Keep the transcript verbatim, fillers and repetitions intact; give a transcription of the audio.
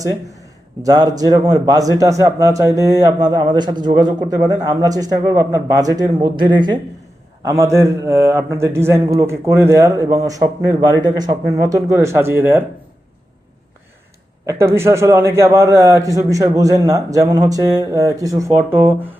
যার যেরকমের বাজেট আছে, আপনারা চাইলে আপনারা আমাদের সাথে যোগাযোগ করতে পারেন। আমরা চেষ্টা করব আপনার বাজেটের মধ্যে রেখে আমাদের আপনাদের ডিজাইনগুলোকে করে দেওয়ার এবং স্বপ্নের বাড়িটাকে স্বপ্নের মতন করে সাজিয়ে দেওয়ার। একটা বিষয় আসলে অনেকে আবার কিছু বিষয় বোঝেন না, যেমন হচ্ছে কিছু ফটো।